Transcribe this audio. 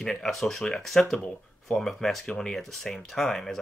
a socially acceptable form of masculinity at the same time, as